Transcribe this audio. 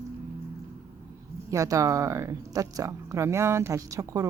여덟 떴죠. 그러면 다시 첫 코로.